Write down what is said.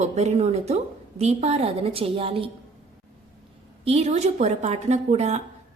కొబ్బరి నూనెతో దీపారాధన చేయాలి. ఈరోజు పొరపాటున కూడా